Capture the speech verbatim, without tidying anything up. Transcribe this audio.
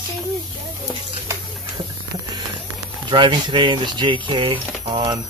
Driving today in this J K on